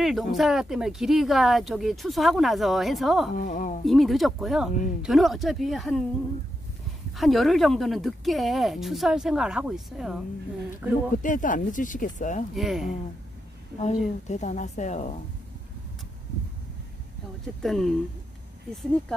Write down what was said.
농사 때문에 길이가 저기 추수하고 나서 해서 이미 늦었고요. 저는 어차피 한 열흘 정도는 늦게 추수할 생각을 하고 있어요. 예, 그리고 그때도 안 늦으시겠어요? 예. 아유, 대단하세요. 어쨌든 있으니까.